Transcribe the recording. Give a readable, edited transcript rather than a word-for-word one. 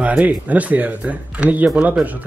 Βαρύ, δεν αστειεύεται. Είναι και για πολλά περισσότερα.